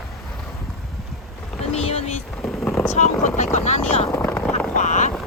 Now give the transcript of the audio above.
มันมีช่องคนไปก่อนหน้านี้อ่ะหักขวา